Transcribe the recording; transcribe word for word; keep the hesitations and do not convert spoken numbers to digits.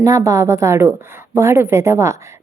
నా బావగాడు. వాడు వెధవ.